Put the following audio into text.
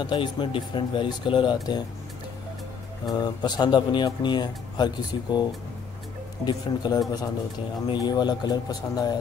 आता है। इसमें different various colour आते हैं। पसंद अपनी अपनी है, हर किसी को डिफरेंट कलर पसंद होते हैं। हमें ये वाला कलर पसंद आया।